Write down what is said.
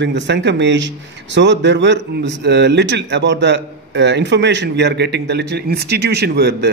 The Sangam age. So there were little about the information we are getting, the little institution were there.